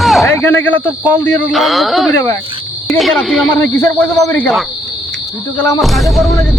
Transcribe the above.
এইখানে গেলে তোর কল দিয়ে লাল রক্ত বেরোবে। ঠিক আছে, তুই আমার কিসের পয়সা পাবি রে গেলা? তুই তো গেলা আমার কাজও করবো না।